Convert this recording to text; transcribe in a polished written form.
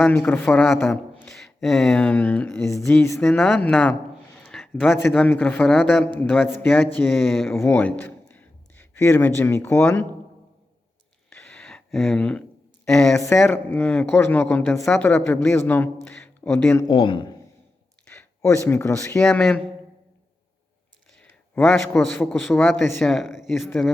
Мікрофарада здійснена на 22 мікрофарада 25 вольт. Фірми Jamicon. ESR кожного конденсатора приблизно 1 Ом. Ось мікросхеми. Важко сфокусуватися із телефону.